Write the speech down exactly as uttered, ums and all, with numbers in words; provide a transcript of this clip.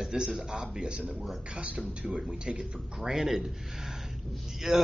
This is obvious and that we're accustomed to it and we take it for granted.